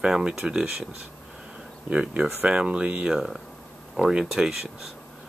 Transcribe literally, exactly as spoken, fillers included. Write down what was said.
Family traditions, your, your family uh, orientations.